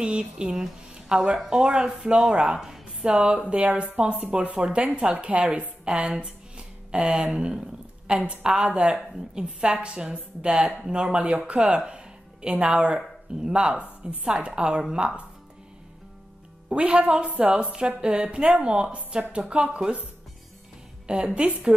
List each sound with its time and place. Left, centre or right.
0.4 s a woman's voice: right
3.4 s a woman's voice: right
6.5 s a sound: right
8.5 s a woman's voice: right
16.6 s a woman's voice: right
21.1 s a woman's voice: right